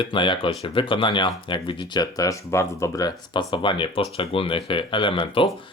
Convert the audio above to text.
Świetna jakość wykonania, jak widzicie, też bardzo dobre spasowanie poszczególnych elementów.